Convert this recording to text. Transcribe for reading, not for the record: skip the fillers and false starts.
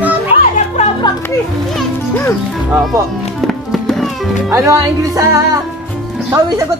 Ah, nagpa-practice. Opo. Ano ang English sa... Sabi sagot.